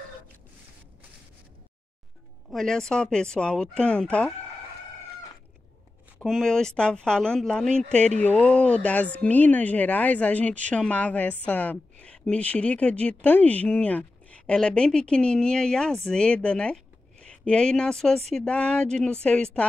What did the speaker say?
Olha só, pessoal, o tanto, ó. Como eu estava falando, lá no interior das Minas Gerais, a gente chamava essa mexerica de tanjinha. Ela é bem pequenininha e azeda, né? E aí na sua cidade, no seu estado,